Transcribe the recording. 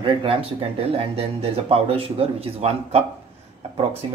100 grams you can tell, and then there is a powdered sugar which is 1 cup approximately.